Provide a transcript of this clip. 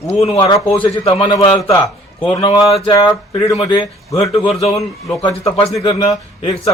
ऊन, वारा, पाऊस याची तमा न बाळगता कोरोनाच्या पिरियडमध्ये घर टू घर जाऊन लोकांची तपासणी करणं एक.